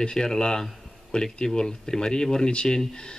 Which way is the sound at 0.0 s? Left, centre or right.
Left.